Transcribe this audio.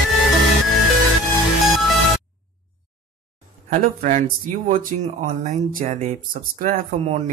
Hello friends, you watching Online Jaidev. Subscribe for more.